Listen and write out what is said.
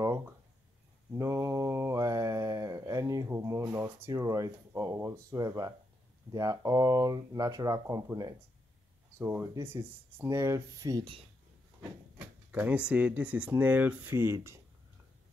Drug, no any hormone or steroid or whatsoever. They are all natural components. So this is snail feed. Can you see this is snail feed?